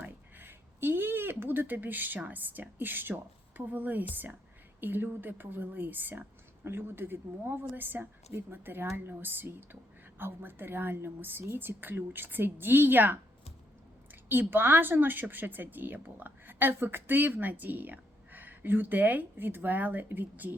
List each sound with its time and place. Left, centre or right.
0.0 s speech: right
14.3 s speech: right